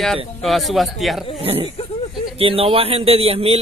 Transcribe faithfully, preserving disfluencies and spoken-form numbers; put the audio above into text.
Lo va a subastear. Que no bajen de diez mil.